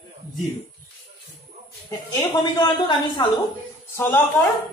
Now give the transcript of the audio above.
0। এই সমীকৰণটোত আমি চালো চলকৰ।